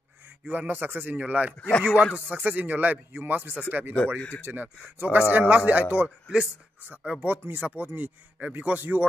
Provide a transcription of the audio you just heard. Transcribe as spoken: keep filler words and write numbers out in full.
You are not success in your life. If you want to success in your life, you must be subscribed in our YouTube channel. So guys, and lastly, I told, please uh, vote me, support me, uh, because you.